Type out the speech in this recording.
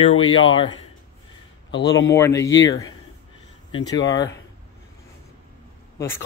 Here we are, a little more than a year into our, let's